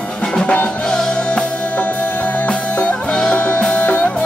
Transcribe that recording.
Without love.